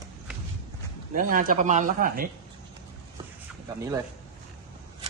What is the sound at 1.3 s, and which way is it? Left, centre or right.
Speech, right.